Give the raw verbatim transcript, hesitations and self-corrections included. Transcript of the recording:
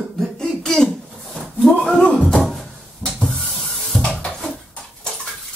Iki. Mo.